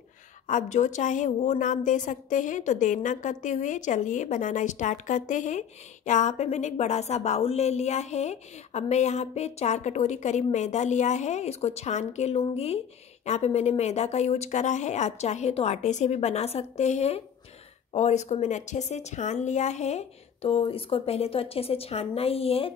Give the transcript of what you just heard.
आप जो चाहे वो नाम दे सकते हैं। तो देर न करते हुए चलिए बनाना स्टार्ट करते हैं। यहाँ पे मैंने एक बड़ा सा बाउल ले लिया है। अब मैं यहाँ पे 4 कटोरी करीब मैदा लिया है, इसको छान के लूँगी। यहाँ पे मैंने मैदा का यूज करा है, आप चाहे तो आटे से भी बना सकते हैं। और इसको मैंने अच्छे से छान लिया है। तो इसको पहले तो अच्छे से छानना ही है।